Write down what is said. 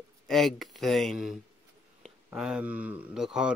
Egg thing. The card.